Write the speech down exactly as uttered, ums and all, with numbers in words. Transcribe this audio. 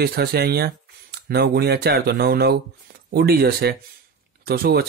થશે અહીંયા નવ ગુણ્યા ચાર, તો નવ નવ ઉડી જશે, તો શું?